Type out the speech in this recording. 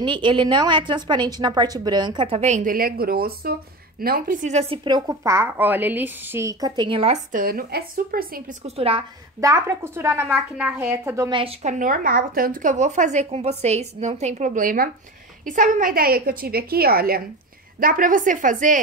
Ele não é transparente na parte branca, tá vendo? Ele é grosso, não precisa se preocupar. Olha, ele estica, tem elastano, é super simples costurar. Dá pra costurar na máquina reta doméstica normal, tanto que eu vou fazer com vocês, não tem problema. E sabe uma ideia que eu tive aqui, olha? Dá pra você fazer.